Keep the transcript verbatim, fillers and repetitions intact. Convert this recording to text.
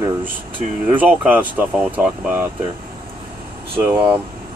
To there's all kinds of stuff I want to talk about out there. So um,